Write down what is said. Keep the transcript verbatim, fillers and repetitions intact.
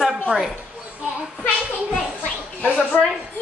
Type of prank? Yeah, prank, prank, prank, prank. It's a prank?